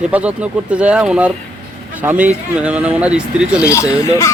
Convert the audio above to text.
সেবা যত্ন করতে যায় ওনার স্বামী, মানে ওনার স্ত্রী চলে গেছে, হলো।